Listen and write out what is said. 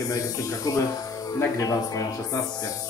Mojego synka Kuby nagrywam swoją szesnastkę.